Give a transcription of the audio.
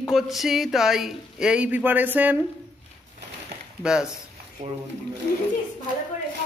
করছি, তাই এই প্রিপারেশন ব্যাস। পরবর্তী। ভালো করে।